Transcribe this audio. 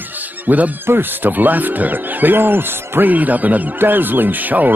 With a burst of laughter, they all sprayed up in a dazzling shower.